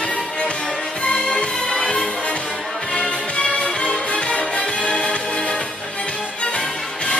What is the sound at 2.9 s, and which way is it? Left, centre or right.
Music, left.